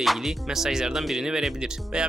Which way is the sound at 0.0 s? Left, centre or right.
Centre.